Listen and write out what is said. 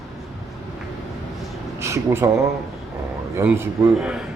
치고서 연습을.